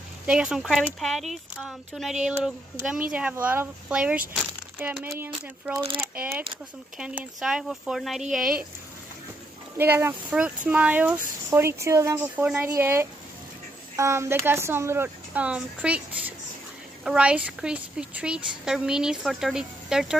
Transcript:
They got some Krabby Patties, $2.98 little gummies. They have a lot of flavors. They got mediums and frozen eggs with some candy inside for $4.98. They got some fruit smiles, 42 of them for $4.98. They got some little treats, Rice Krispie treats. They're minis for 30. They're